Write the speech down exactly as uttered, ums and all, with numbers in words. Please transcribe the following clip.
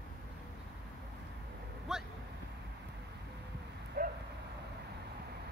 Wait.